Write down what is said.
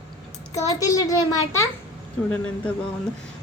కోతులు మాట. చూడండి ఎంత బాగుందో.